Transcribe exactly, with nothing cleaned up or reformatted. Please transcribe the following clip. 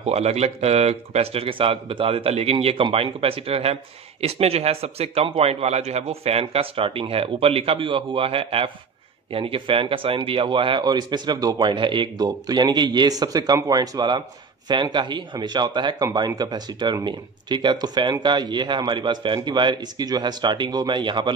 आपको अलग अलग कैपेसिटर के साथ बता देता, लेकिन ये कंबाइंड कैपेसिटर है। इसमें जो है सबसे कम पॉइंट वाला जो है वो फैन का स्टार्टिंग है। ऊपर लिखा भी हुआ हुआ है एफ, यानी कि फैन का साइन दिया हुआ है, और इसमें सिर्फ दो पॉइंट है, एक दो, तो यानी कि ये सबसे कम पॉइंट्स वाला फैन का ही हमेशा होता है कंबाइंड कैपेसिटर में, ठीक है। तो फैन का ये है हमारे पास फैन की वायर, इसकी जो है स्टार्टिंग वो मैं यहाँ पर।